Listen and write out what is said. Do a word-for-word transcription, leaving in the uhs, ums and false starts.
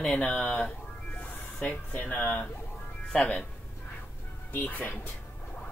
And a six and a seven. Decent.